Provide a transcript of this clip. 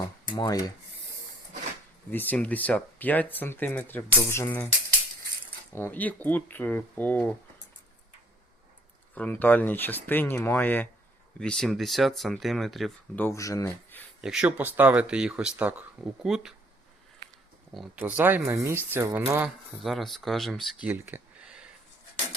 Має 85 см довжини. І кут по фронтальній частині має 80 см довжини. Якщо поставити їх ось так у кут, то займе місця вона, зараз скажемо скільки.